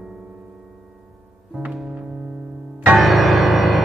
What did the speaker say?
(no speech)